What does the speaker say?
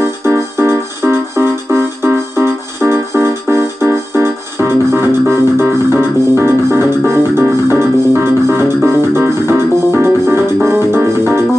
(no speech)